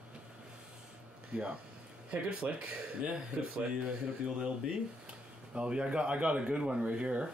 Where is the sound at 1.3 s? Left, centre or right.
Right.